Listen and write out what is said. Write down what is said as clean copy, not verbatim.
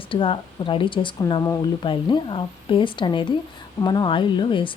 పేస్ట్గా ready చేసుకున్నామో ఉల్లిపాయలని, ఆ paste అనేది మనం ఆయిల్లో వేసి.